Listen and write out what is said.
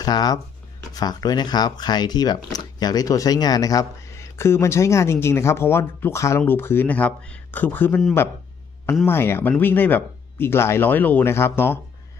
ครับ ฝากด้วยนะครับ ใครที่แบบอยากได้ตัวใช้งานนะครับ คือมันใช้งานจริงๆนะครับ เพราะว่าลูกค้าลองดูพื้นนะครับ คือพื้นมันแบบมันใหม่อ่ะ มันวิ่งได้แบบอีกหลายร้อยโลนะครับเนาะ